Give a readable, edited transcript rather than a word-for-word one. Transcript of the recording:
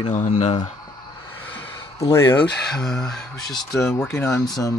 On the layout, I was just working on some